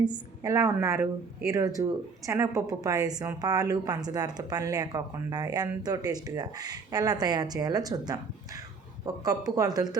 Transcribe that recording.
ఎలా ఉన్నారు? ఈరోజు శనగపప్పు పాయసం పాలు పంచదారతో పని లేకోకుండా ఎంతో టేస్ట్గా ఎలా తయారు చేయాలో చూద్దాం. ఒక కప్పు కొలతలతో.